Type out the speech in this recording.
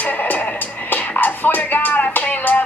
I swear to God, I seen the